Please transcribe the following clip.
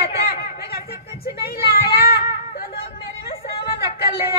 कहते हैं मैं घर से कुछ नहीं लाया तो लोग मेरे में सामान रख कर ले।